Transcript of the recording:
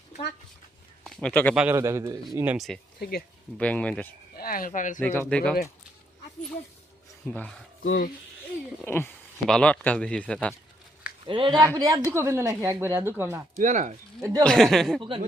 ওই তোকে পাকের দেখো ই নামছে। ঠিক আছে। ব্যাং মেয়েদের। দেখাও দেখাও। বাহ, ভালো আটকা দেখিছে তা। এটা একবার এক দুঃখ বেঁধে নাকি, একবার এক দুঃখ না। তুই জানাস? দেখো।